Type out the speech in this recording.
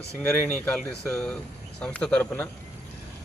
Singareni collieries సంస్థ తరపున.